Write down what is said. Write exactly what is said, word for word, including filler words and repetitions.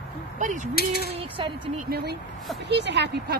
Buddy's really excited to meet Millie, but he's a happy pup.